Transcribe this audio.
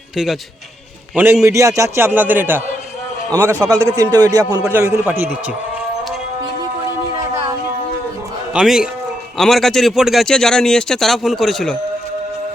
ঠিক আছে, অনেক মিডিয়া চাচ্ছে আপনাদের এটা। আমাকে সকাল থেকে তিনটে মিডিয়া ফোন করেছে, আমি এখানে পাঠিয়ে দিচ্ছি। আমি আমার কাছে রিপোর্ট গেছে, যারা নিয়ে এসছে তারা ফোন করেছিল।